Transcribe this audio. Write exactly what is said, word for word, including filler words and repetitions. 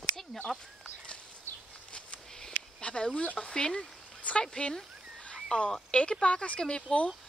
Tingene op. Jeg har været ude og finde tre pinde, og æggebakker skal vi bruge.